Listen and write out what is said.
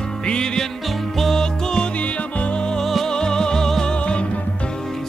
Pidiendo un poco de amor.